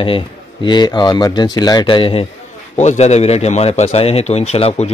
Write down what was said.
हैं, ये emergency light आए हैं, बहुत ज़्यादा वैरायटी हमारे पास आए हैं। तो इंशाल्लाह आपको जो।